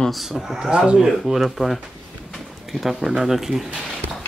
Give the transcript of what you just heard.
Nossa, acontece essas loucuras, pai. Quem tá acordado aqui?